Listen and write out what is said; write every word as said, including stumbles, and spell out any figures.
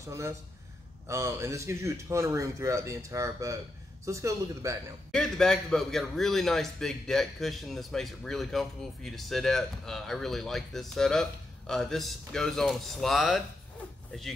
On this, um, and this gives you a ton of room throughout the entire boat. So let's go look at the back now. Here at the back of the boat, we got a really nice big deck cushion. This makes it really comfortable for you to sit at. Uh, I really like this setup. Uh, this goes on a slide, as you